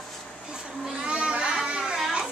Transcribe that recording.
Then you wrap it around.